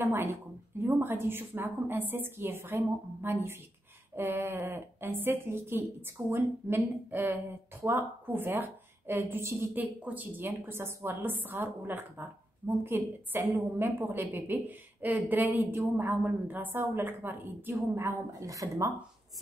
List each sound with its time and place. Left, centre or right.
0.0 s a woman's voice: right
18.4 s a woman's voice: right